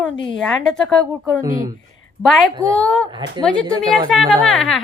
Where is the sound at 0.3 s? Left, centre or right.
Centre.